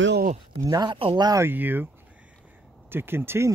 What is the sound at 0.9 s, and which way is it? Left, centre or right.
Speech, right.